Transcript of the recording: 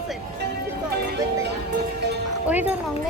เสร็จที่จอดรถไปเตะ อุ้ยดูน้อง